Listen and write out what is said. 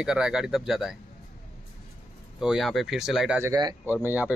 कर रहा है, गाड़ी दब जाता है। तो यहाँ पे फिर से लाइट आ जगह है और मैं यहाँ पे।